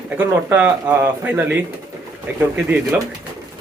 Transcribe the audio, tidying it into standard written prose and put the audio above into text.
এখন নটটা ফাইনালি একজনকে দিয়ে দিলাম।